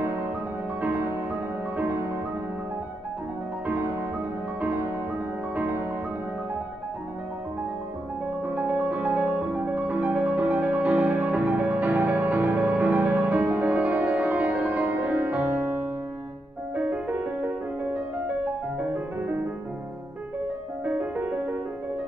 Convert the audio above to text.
(no speech)